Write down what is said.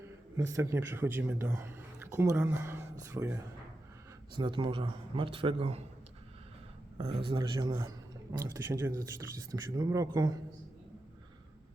Następnie przechodzimy do Qumran, zwoje z nadmorza Martwego, znalezione w 1947 roku.